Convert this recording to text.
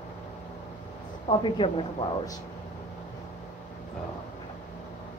I'll pick you up in a couple hours.